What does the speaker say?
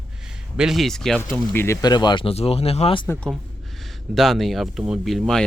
Бельгійські автомобілі переважно з вогнегасником. Даний автомобіль має